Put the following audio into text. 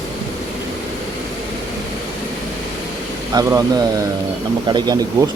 அப்புறம் வந்து நம்ம கடைக்காண்டி கோஸ்ட்.